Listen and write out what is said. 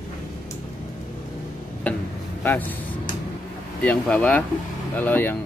Dan pas yang bawah, kalau yang